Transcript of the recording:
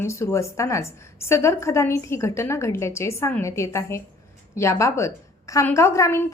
सुरू असतानाच सदर खदानीत ही घटना घडल्याचे सांगण्यात येत आहे. याबाबत खामगाव ग्रामीण.